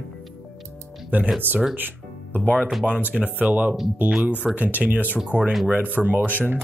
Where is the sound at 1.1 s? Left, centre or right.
Right.